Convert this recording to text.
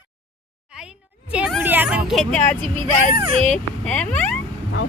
গাড়ি নড়ছে, বুড়ি এখন খেতে অসুবিধা হচ্ছে। হ্যাঁ মা।